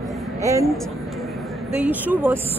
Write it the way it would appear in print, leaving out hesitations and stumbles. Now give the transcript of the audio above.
And the issue was